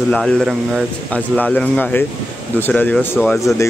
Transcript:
लाल रंग, आज लाल रंग आहे दुसरा दिवस. सो आज.